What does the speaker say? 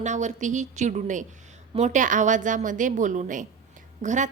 कोणावरतीही चिडू नये, मोठ्या आवाजामध्ये बोलू नये. घरात.